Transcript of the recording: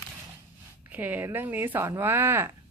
โอเค เรื่องนี้สอนว่า